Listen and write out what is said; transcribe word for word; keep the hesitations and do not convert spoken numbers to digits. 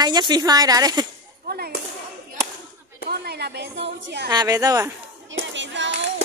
Hay nhất phí mai đã đây. Con này con này là bé dâu chị ạ. À bé dâu à? Em là bé dâu.